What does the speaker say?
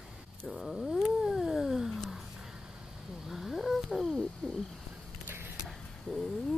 Oh. Wow.